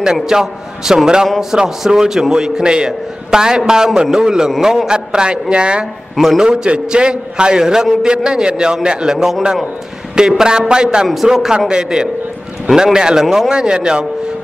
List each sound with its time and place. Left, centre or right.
0.0 s a man's voice: centre